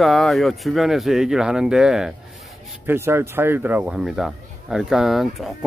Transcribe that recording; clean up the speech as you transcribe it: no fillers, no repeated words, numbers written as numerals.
요 주변에서 얘기를 하는데 special child라고 합니다. 그러니까 조금.